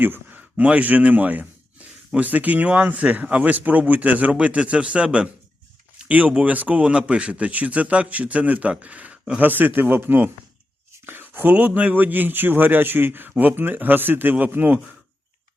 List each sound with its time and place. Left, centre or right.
0.0 s a man's voice: right
9.4 s speech: right